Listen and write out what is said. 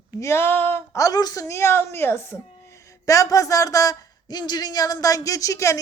Ya alırsın, niye almayasın? Ben pazarda incirin yanından geçirken.